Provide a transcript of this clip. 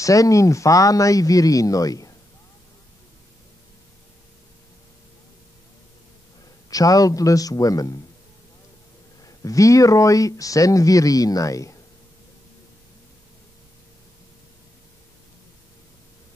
Seninfanaj virinoj. Childless women. Viroj senvirinaj.